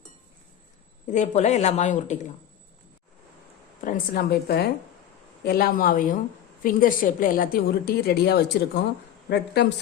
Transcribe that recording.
இதே போல் எல்லா மாவையும் உருட்டிக்கலாம். ஃப்ரெண்ட்ஸ், நம்ம இப்போ எல்லா மாவையும் ஃபிங்கர் ஷேப்பில் எல்லாத்தையும் உருட்டி ரெடியாக வச்சுருக்கோம். Bread crumbs.